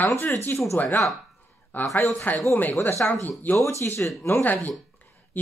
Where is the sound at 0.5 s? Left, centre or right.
Left.